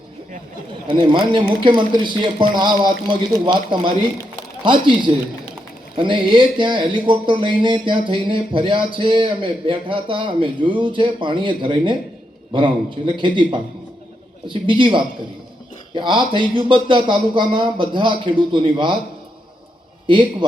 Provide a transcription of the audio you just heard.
અને માન્ય મુખ્યમંત્રીશ્રીએ પણ આ વાતમાં કીધું, વાત તમારી સાચી છે. અને એ ત્યાં હેલિકોપ્ટર લઈને ત્યાં થઈને ફર્યા છે. અમે બેઠા હતા, અમે જોયું છે, પાણી એ ધરાઈને ભરાણું છે, એટલે ખેતી પાકનું. પછી બીજી વાત કરી કે આ થઈ ગયું બધા તાલુકાના બધા ખેડૂતોની વાત. એક.